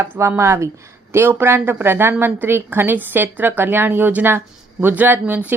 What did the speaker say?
આપવામાં આવી. તે ઉપરાંત પ્રધાનમંત્રી ખનિજ ક્ષેત્ર કલ્યાણ યોજના, ગુજરાત મ્યુનિસિપલ.